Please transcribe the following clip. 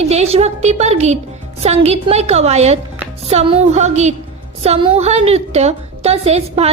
देशभक्तीपर गीत, संगीतमय कवायत, समूह गीत, समूह नृत्य तसेच.